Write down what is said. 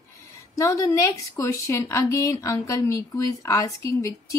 Now the next question, again Uncle Meeku is asking with